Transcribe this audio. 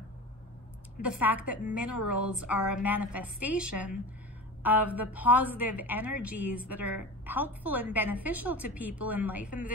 The fact that minerals are a manifestation of the positive energies that are helpful and beneficial to people in life, and that